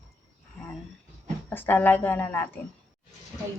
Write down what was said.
Ayan. Tapos lalaga na natin.